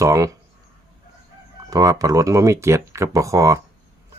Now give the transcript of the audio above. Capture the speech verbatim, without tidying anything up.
สอง เพราะว่าปลาลดมันมีเจ็ดกับปลาคอ